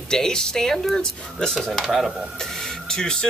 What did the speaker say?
Today's standards, this is incredible. To